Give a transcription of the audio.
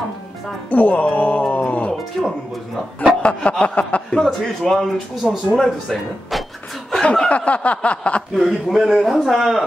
감독님 사인. 우와. 이거 다 어떻게 만든 거예요, 누나? 누나가 제일 좋아하는 축구 선수 호날두 사인은? 그리고 여기 보면은 항상.